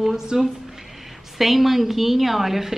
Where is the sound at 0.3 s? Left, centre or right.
Centre.